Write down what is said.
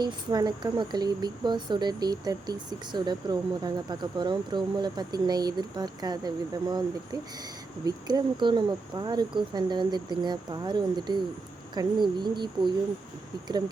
வணக்கம் மக்களே, பிக் பாஸோட டே 36ஓட ப்ரோமோ தாங்க பார்க்க போகிறோம். ப்ரோமோவில் பார்த்தீங்கன்னா எதிர்பார்க்காத விதமாக வந்துட்டு விக்ரமுக்கும் நம்ம பாருக்கும் சண்டை வந்துடுதுங்க. பாரு வந்துட்டு கண்ணு வீங்கி போயும் விக்ரம்.